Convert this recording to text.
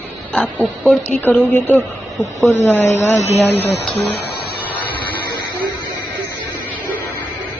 आप ऊपर की करोगे तो ऊपर जाएगा, ध्यान रखिए।